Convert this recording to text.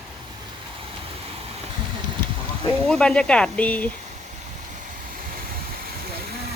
โอ้ยบรรยากาศดี สวยมาก